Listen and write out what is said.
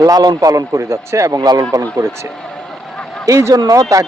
লালন পালন করে যাচ্ছে এবং লালন পালন করেছে। এই জন্য।